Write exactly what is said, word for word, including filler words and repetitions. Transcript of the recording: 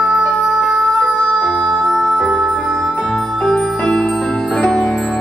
(no speech)